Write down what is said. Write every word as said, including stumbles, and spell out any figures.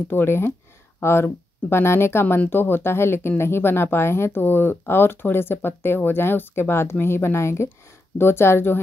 तोड़े हैं। और बनाने का मन तो होता है लेकिन नहीं बना पाए हैं, तो और थोड़े से पत्ते हो जाएं उसके बाद में ही बनाएंगे। दो चार जो हैं।